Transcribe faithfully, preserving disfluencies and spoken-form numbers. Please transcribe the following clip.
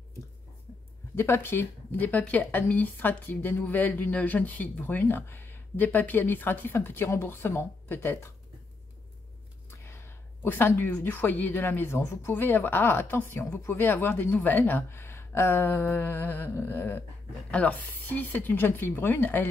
Des papiers, des papiers administratifs, des nouvelles d'une jeune fille brune, des papiers administratifs, un petit remboursement peut-être, au sein du, du foyer de la maison. Vous pouvez avoir, ah, attention, vous pouvez avoir des nouvelles. Euh, alors, si c'est une jeune fille brune, elle